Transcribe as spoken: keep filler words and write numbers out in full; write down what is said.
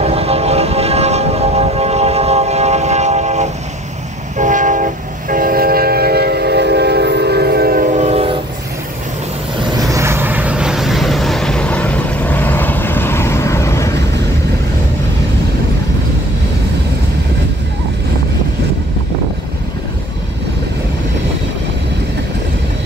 (no speech)